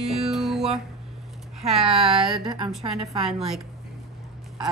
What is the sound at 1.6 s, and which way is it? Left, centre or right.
Speech, centre.